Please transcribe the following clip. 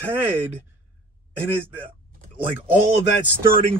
Head, and it's like all of that starting